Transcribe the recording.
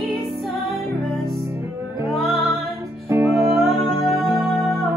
Restaurant. Oh.